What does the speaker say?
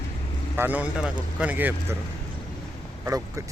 పని ఉంటే నాకు ఒక్కనికే చెప్తారు. అక్కడ ఒక్క.